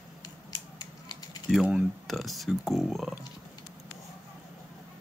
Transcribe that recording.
4+5は。